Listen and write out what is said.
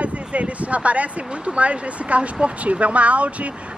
Eles aparecem muito mais nesse carro esportivo. É uma Audi.